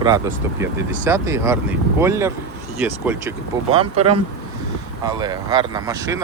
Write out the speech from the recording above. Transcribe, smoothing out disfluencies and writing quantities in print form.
Прадо 150, гарний колір, є скольчики по бамперам, але гарна машина.